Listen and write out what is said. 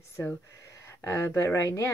So, but right now.